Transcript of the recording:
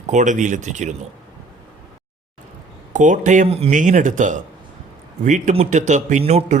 കോടതിയിലെത്തിച്ചിരുന്നു. കോട്ടയം മീനടത്ത് വീട്ടുമുറ്റത്ത് പിന്നോട്ട്.